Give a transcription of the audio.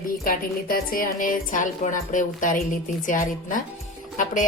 બી કાઢી લીધા છે અને છાલ પણ આપણે ઉતારી લીધી છે. આ રીતના આપણે.